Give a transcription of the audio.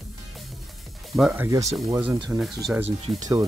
But I guess it wasn't an exercise in futility.